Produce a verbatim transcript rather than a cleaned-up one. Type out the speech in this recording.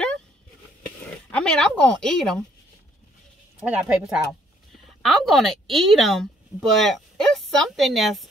I mean, I'm gonna eat 'em. I got paper towel. I'm gonna eat 'em, but it's something that's